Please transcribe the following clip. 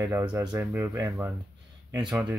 Tornadoes as they move inland. In 20